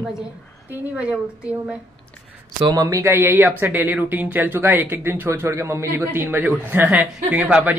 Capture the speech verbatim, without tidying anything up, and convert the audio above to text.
बजे, तीन ही बजे उठती हूँ मैं। सो, मम्मी का यही अब से डेली रूटीन चल चुका है, एक एक दिन छोड़ छोड़ के मम्मी जी को तीन बजे उठना है क्योंकि पापा जी।